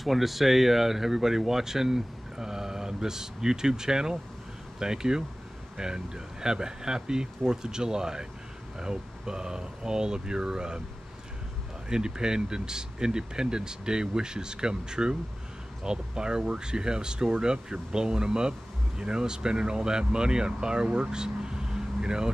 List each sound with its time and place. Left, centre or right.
0.0 s speech: centre
11.9 s speech: centre